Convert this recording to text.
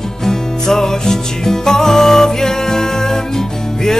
Coś ci powiem.